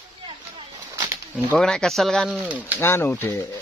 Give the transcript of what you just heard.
Engko nek kesel kan nganu, Dek.